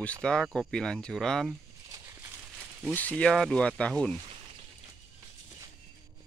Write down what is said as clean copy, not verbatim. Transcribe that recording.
Robusta kopi lancuran usia 2 tahun.